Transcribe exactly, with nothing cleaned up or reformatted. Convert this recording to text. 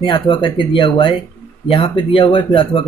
अथवा करके दिया हुआ है, यहाँ पे दिया हुआ है, फिर अथवा।